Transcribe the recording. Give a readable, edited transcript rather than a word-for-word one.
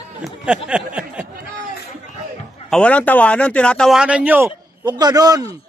Ah, walang tawanan, tinatawanan nyo. Huwag ganun.